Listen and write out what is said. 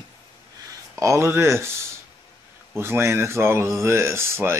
All of this was laying next to all of this.